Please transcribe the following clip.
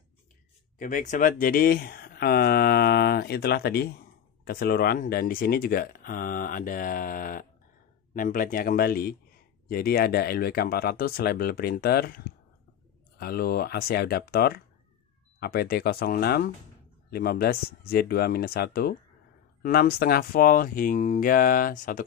Oke baik sobat, jadi itulah tadi keseluruhan, dan di sini juga ada nameplate-nya kembali. Jadi ada LWK 400 label printer, lalu AC adaptor, APT 06 15 Z2-1, 6,5 volt hingga 1,5.